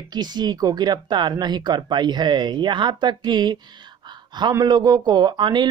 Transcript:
किसी को गिरफ्तार नहीं कर पाई है। यहाँ तक कि हम लोगों को अनिल।